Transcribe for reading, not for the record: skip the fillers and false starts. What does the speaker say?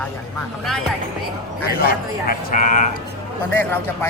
ใหญ่มากครับ หน้าใหญ่เห็นไหม อันนี้ ตัวใหญ่ ผัดชา ตอนแรกเราจะไป